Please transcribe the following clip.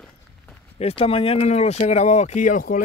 Esta mañana no los he grabado aquí a los colegas.